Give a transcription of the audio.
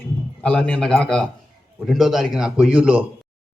అలా నిన్న కాక 2వ తారీఖున కొయ్యూరులో.